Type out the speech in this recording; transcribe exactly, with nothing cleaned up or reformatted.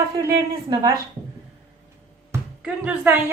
Misafirleriniz mi var? Gündüzden.